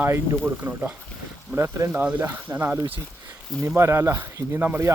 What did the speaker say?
1000 രൂപ കൊടുക്കണം കേട്ടോ. നമ്മുടെ അത്രയും ഉണ്ടാവില്ല. ഞാൻ ആലോചിച്ച് ഇനിയും വരാല്ല, ഇനി നമ്മൾ ഈ.